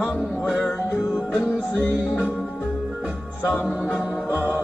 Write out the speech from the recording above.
Where you can see. Somebody.